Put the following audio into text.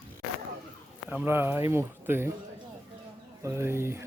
আমরা এই মুহূর্তে ওই।